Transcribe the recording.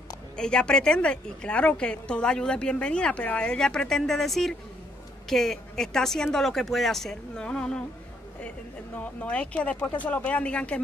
Ella pretende, y claro que toda ayuda es bienvenida, pero ella pretende decir que está haciendo lo que puede hacer. No, no, no. No, no es que después que se lo vean digan que es